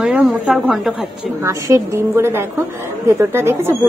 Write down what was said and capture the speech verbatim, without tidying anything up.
মোচার ঘন্ট খাচ্ছি। হাঁসের ডিম বলে দেখো ভেতরটা দেখেছো?